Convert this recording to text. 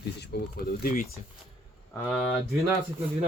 Тисяч повиходив. Дивіться. А, 12 на 12.